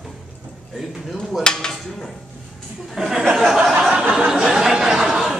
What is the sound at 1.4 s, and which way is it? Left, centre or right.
Speech, centre.